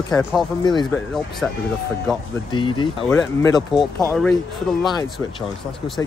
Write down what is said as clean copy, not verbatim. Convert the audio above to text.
Okay, apart from Millie's a bit upset because I forgot the DD. We're at Middleport Pottery for the light switch on, so let's go say